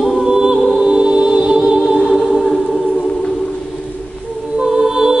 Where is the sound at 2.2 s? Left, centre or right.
Centre.